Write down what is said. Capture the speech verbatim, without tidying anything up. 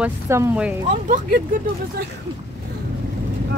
Was some way. Ang bakit ko to basta.